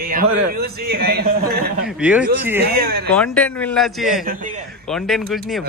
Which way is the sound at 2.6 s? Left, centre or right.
Right.